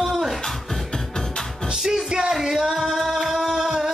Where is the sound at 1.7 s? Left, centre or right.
Centre.